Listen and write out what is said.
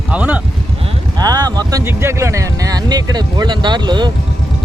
అవును, మొత్తం జిగ్జాగ్లోనే అన్నీ ఇక్కడ బోల్డెన్ దారులు.